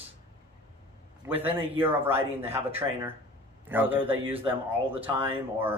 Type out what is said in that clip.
Within a year of riding, they have a trainer, whether they use them all the time or